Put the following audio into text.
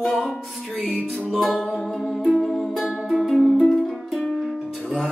Walk the streets alone until I.